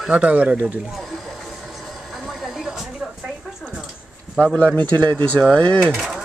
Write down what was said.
टाटा गर ड्याडीलाई। बाबुलाई मिठी ल्याइदिएछ है।